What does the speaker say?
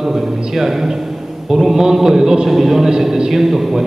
Beneficiarios por un monto de 12.740.000.